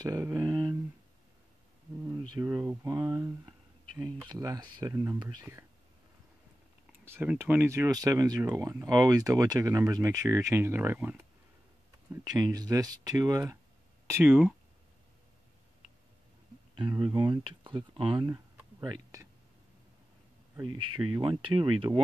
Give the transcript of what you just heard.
701. Change the last set of numbers here. 7200701. Always double check the numbers, make sure you're changing the right one. Change this to a 2. And we're going to click on right. Are you sure you want to read the